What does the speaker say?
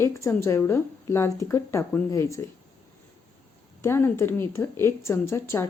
1 चमचा एवढं लाल तिखट टाकून घ्यायचं आहे. त्यानंतर मी इथं 1 चमचा चाट.